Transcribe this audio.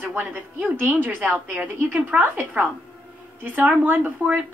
Are one of the few dangers out there that you can profit from. Disarm one before it